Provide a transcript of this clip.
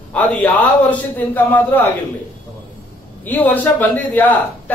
ಅದು ಯಾವ ವರ್ಷದ ಇನ್ಕಮ್ ಆದ್ರೂ ಆಗಿರ್ಲಿ, ಈ ವರ್ಷ ಬಂದಿದ್ಯಾ?